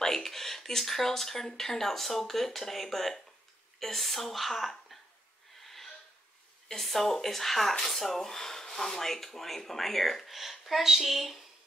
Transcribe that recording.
Like, these curls turned out so good today, but it's so hot. It's hot, so I'm like wanting to put my hair up. Freshie.